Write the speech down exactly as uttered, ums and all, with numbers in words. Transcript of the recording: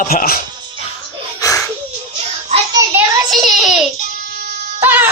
발, 아. 아따, 내가 시.